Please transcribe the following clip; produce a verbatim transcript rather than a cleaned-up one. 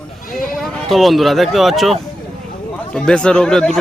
তো বন্ধুরা দেখতে পাচ্ছ, তো বেসের ওপরে দুটো।